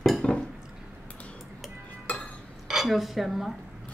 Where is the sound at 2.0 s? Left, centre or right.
Left.